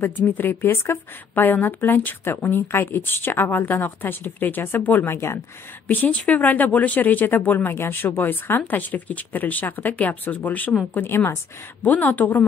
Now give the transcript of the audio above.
Dmitriy Peskov bayonot bilan chiqdi. Uning qayd etishicha, avvaldanoq tashrif rejasi bo'lmagan. 5 fevralda bo'lishi rejada bo'lmagan. Shu bois ham tashrif kechiktirilishi haqida gap so'z bo'lishi mumkin emas. Bu noto'g'ri.